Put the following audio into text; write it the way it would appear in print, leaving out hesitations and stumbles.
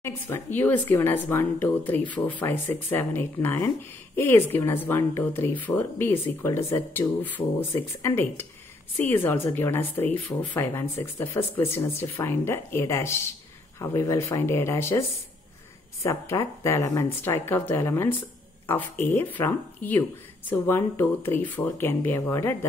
Next one, U is given as 1, 2, 3, 4, 5, 6, 7, 8, 9. A is given as 1, 2, 3, 4. B is equal to 2, 4, 6 and 8. C is also given as 3, 4, 5 and 6. The first question is to find the A dash. How we will find A dash is subtract the elements, strike off the elements of A from U. So 1, 2, 3, 4 can be avoided.